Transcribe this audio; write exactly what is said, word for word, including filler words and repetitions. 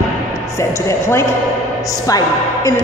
Set into that plank, Spidey. In the